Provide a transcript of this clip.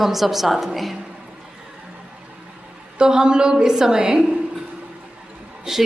हम सब साथ में हैं। तो हम लोग इस समय श्री